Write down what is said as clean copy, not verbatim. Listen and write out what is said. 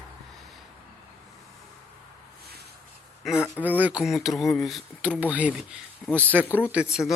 На великому турбогибі. Ось все крутиться, да?